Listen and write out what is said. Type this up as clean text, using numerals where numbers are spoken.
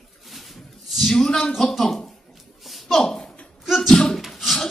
시원한 고통, 또 그 참.